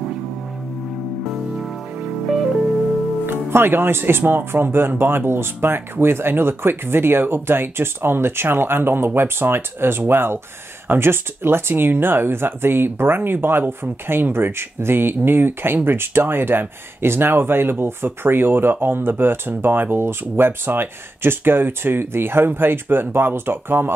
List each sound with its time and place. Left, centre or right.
3.3 s speech: right